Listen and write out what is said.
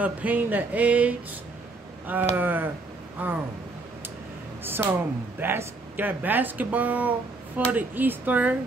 Paint the eggs, some basketball for the Easter.